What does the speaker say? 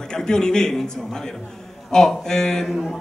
Campioni veri, insomma, vero? Oh,